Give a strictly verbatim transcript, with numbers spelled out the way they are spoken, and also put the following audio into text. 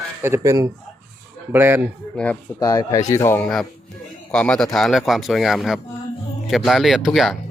ก็จะเป็น แบรนด์นะครับสไตล์ไผ่ชีทองนะครับ ความมาตรฐานและความสวยงามนะครับ เก็บรายละเอียดทุกอย่าง